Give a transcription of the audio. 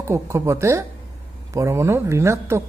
কক্ষপথে, পরমাণুর ঋণাত্মক।